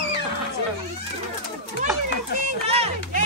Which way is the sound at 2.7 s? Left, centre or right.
Centre.